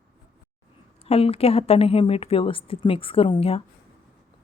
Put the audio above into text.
हलक्या हाताने हे मीठ व्यवस्थित मिक्स करून घ्या.